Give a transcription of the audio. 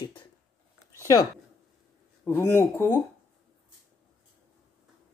Все. В муку.